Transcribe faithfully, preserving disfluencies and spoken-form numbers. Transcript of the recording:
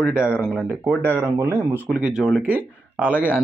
కోడి డేగ రంగులు అండి. కోడి డేగ రంగుల్ని ముసుగులకి, జోళ్ళకి అలాగే.